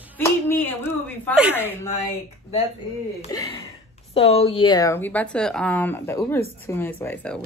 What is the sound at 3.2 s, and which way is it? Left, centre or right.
Speech, centre.